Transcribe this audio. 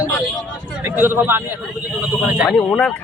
ব্যক্তিগতভাবে আমি এখনো পর্যন্ত ওনার দোকানে যাই। মানে ওনার।